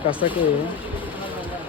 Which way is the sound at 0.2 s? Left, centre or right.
Centre.